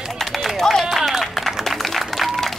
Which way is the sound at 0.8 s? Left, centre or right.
Centre.